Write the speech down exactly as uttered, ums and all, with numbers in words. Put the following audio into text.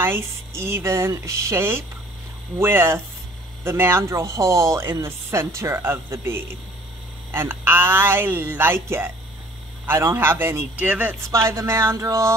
Nice even shape with the mandrel hole in the center of the bead. And I like it. I don't have any divots by the mandrel.